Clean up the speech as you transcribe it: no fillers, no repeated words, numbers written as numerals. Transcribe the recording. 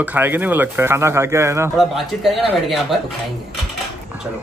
तो खाएंगे नहीं वो लगता है, खाना खा के आया ना। थोड़ा बातचीत करेंगे ना बैठ के यहाँ पर, तो खाएंगे। चलो।